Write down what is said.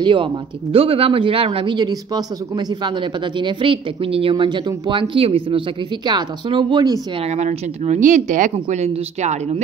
Li ho amati. Dovevamo girare una video risposta su come si fanno le patatine fritte, quindi ne ho mangiato un po' anch'io, mi sono sacrificata. Sono buonissime, raga, ma non c'entrano niente con quelle industriali. Non